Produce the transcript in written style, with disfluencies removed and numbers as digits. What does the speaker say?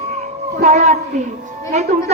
फळं असतील, हे तुमचं.